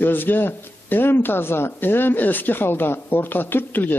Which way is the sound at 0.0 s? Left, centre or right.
Left.